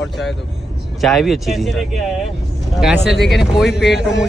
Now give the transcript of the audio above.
और चाय दो। चाय भी अच्छी थी। पैसे देके नहीं, कोई पेड प्रमोशन।